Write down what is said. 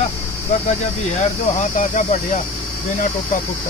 तो गजब ही है, जो हाथ आजा बढ़िया बिना टूटा फूटा।